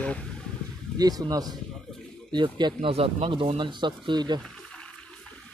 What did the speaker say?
Здесь у нас лет 5 назад Макдональдс открыли.